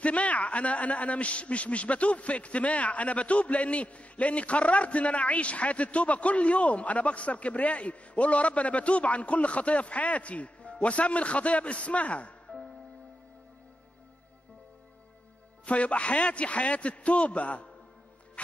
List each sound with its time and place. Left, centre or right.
0.0 s a man's voice: left
15.6 s a man's voice: left